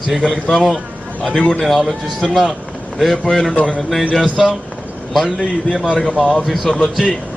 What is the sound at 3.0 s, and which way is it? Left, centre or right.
Speech, centre.